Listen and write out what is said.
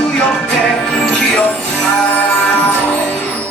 옆에 기억차.